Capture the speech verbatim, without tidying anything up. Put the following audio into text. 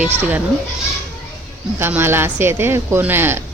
టేస్ట్గాను. ఇంకా మా లాస్య అయితే కోన.